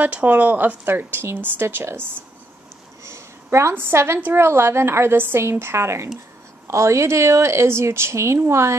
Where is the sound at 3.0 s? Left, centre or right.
Right.